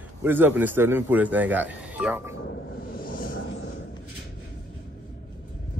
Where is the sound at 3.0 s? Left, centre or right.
Left.